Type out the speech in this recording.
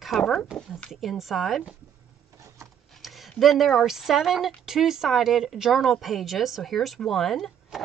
Cover. That's the inside. Then there are 7 two-sided journal pages. So here's one.